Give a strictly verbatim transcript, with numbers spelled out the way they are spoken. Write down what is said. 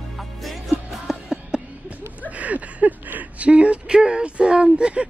She got crashed down there.